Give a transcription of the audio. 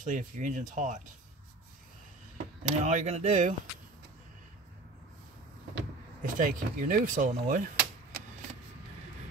If your engine's hot. And then all you're going to do is take your new solenoid.